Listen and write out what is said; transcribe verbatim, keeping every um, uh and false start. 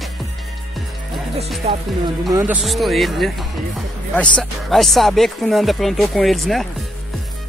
Tudo assustado com o Nando. O Nando assustou ele, né? Vai, vai saber que o Nando aprontou com eles, né?